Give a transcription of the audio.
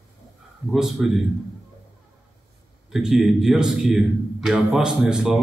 Господи, такие дерзкие и опасные слова.